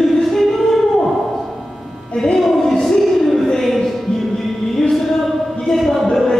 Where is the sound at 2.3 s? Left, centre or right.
Centre.